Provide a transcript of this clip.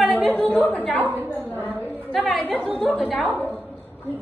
Lại biết rút rút của cháu. Các bạn biết rút rút của cháu.